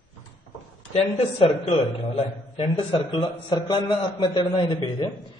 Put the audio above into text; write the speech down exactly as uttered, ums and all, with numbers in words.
രണ്ട് സർക്കിൾ വരയ്ക്കണം അല്ലെ? രണ്ട് circle, circle and arc method എന്നാ അതിന്റെ പേര്.